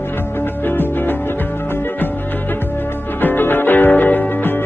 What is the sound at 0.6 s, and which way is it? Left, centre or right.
Music, left.